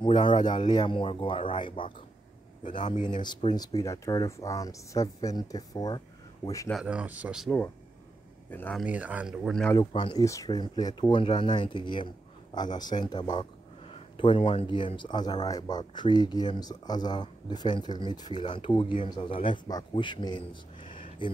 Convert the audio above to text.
Would rather Liam Moore go at right back. You know what I mean? Him sprint speed at 30, 74, which that not so slow. You know what I mean? And when I look on history, he play 290 games as a centre back, 21 games as a right back, 3 games as a defensive midfielder, and 2 games as a left back, which means him